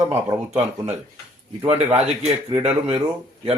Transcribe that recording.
మా ప్రభుత్వానికి ఉన్నది. ఇటువంటి రాజకీయ క్రీడలు మీరు.